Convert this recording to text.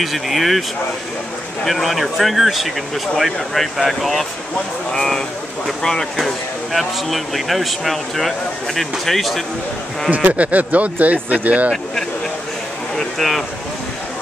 Easy to use. Get it on your fingers, you can just wipe it right back off. The product has absolutely no smell to it. I didn't taste it. Don't taste it, yeah. But